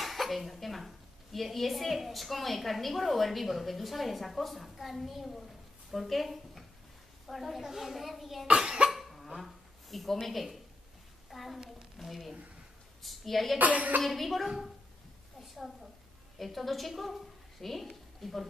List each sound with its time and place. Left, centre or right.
0.0 s a woman's voice: centre
8.9 s a sound: centre
10.2 s a woman's voice: centre
13.6 s speech: right
14.0 s a woman's voice: centre